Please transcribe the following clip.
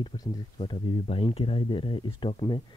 8% expert अभी भी buying की राय दे रहा है इस स्टॉक में।